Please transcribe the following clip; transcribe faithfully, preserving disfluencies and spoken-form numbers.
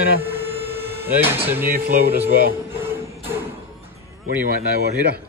And even some new fluid as well. When you won't know what hit her.